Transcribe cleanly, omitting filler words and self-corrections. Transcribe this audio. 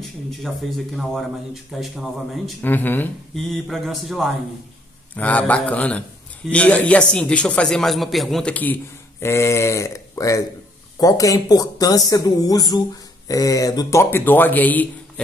A gente já fez aqui na hora, mas a gente testa novamente. E para ganso de line. Ah, bacana. E assim, deixa eu fazer mais uma pergunta aqui. Qual que é a importância do uso do Top Dog aí?